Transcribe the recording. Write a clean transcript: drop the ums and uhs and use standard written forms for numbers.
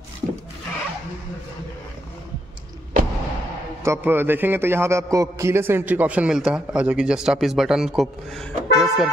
तो आप देखेंगे तो यहाँ पे आपको कीलेस एंट्री का ऑप्शन मिलता है, जो कि जस्ट आप इस बटन को प्रेस करके।